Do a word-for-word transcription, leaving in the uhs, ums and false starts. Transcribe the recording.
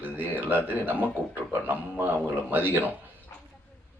எல்லாத்துலேயும் நம்ம கூப்பிட்ருக்கோம், நம்ம அவங்கள மதிக்கணும்.